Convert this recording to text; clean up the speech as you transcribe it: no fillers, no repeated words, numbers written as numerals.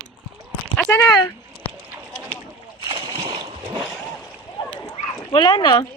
Asa na? Wala na.